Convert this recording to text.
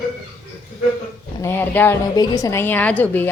અને યાર દાળ ને બે ગયું છે ને અહીંયા આજો બે.